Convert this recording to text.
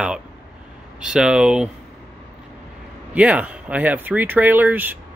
So, yeah, I have 3 trailers.